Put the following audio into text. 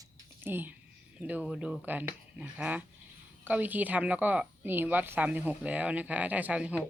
นี่ ดูกันนะคะ ก็วิธีทำแล้วก็นี่วัด36แล้วนะคะ ได้36